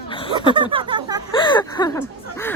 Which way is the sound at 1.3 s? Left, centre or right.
Centre.